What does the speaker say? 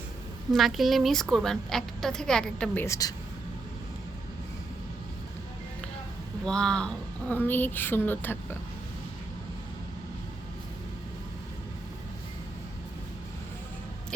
না কিনলে মিস করবেন, একটা থেকে এক একটা বেস্ট। ওয়াও, অনেক সুন্দর থাকবে।